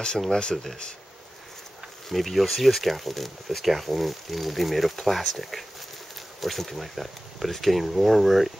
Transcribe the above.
Less and less of this. Maybe you'll see a scaffolding, but the scaffolding will be made of plastic or something like that. But it's getting more and more.